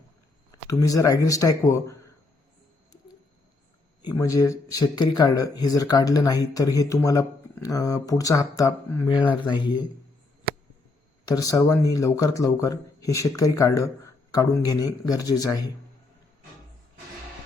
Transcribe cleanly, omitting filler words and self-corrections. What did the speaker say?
तुम्ही जर ॲग्रीस्टॅक व म्हणजे शेतकरी कार्ड हे जर काढलं नाही तर हे तुम्हाला पुढचा हप्ता मिळणार नाही आहे. तर सर्वांनी लवकरात लवकर हे शेतकरी कार्ड काढून घेणे गरजेचे आहे.